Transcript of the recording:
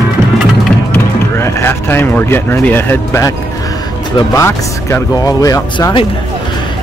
We're at halftime. We're getting ready to head back to the box. Got to go all the way outside.